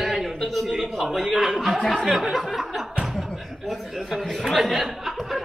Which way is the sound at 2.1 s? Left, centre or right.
Centre.